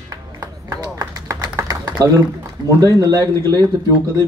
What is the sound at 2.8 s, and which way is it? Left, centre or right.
Speech, right.